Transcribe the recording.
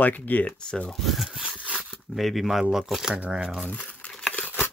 I could get, so maybe my luck will turn around.